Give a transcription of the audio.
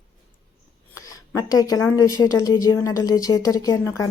ಮತ್ತೆ ಕೆಲವೊಂದು ವಿಷಯದಲ್ಲಿ ಜೀವನದಲ್ಲಿ ಚೇತರಿಕೆಯನ್ನು.